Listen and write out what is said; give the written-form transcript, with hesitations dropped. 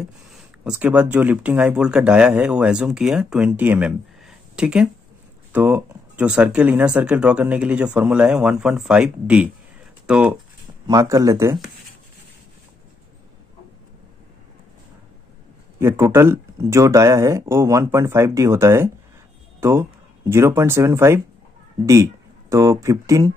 उसके बाद जो lifting I bolt का डाया है वो एज्यूम किया 20 mm, ठीक है। तो जो circle, inner circle draw करने के लिए जो फॉर्मूला है 1.5 D, तो मार्क कर लेते हैं। ये टोटल जो डाया है वो 1.5 D होता है, तो 0.75 D, तो 15।